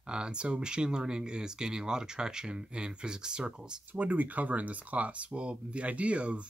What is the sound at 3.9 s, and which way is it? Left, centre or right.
Speech, right.